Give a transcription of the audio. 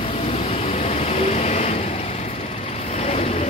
(no speech)